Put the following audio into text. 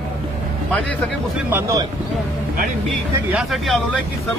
माझे सगळे मुस्लिम बांधव आहेत आणि मी इथे यासाठी आलेलो आहे की सर्व.